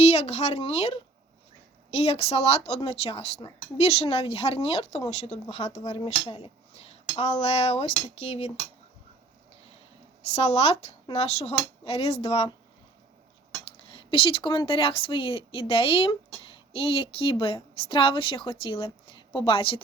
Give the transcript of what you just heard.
І як гарнір, і як салат одночасно. Більше навіть гарнір, тому що тут багато вермішелі. Але ось такий він салат нашого Різдва. Пишіть в коментарях свої ідеї і які би страви ще хотіли побачити.